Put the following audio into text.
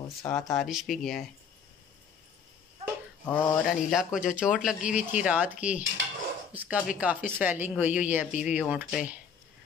साथ आरिश भी गया है। और अनीला को जो चोट लगी हुई थी रात की, उसका भी काफ़ी स्वेलिंग हुई हुई है अभी भी होंठ पे।